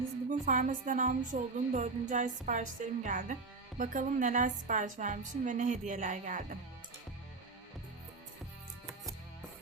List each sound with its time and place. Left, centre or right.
0.3 s a woman's voice: right